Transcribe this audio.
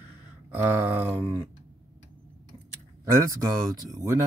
Let's go to, we're not.